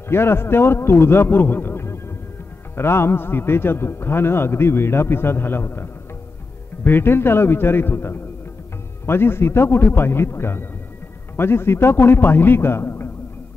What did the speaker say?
या रस्त्यावर तुळजापूर होतं. राम सीतेच्या दुःखानं अगदी वेडापिसा झाला होता. भेटेल त्याला विचारित होता, माझी सीता कुठे पाहिलीत का? माझी सीता कोणी पाहिली का?